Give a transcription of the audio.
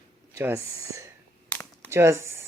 좋았어. 좋았어.